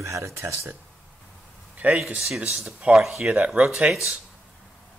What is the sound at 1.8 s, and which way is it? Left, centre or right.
Speech, right.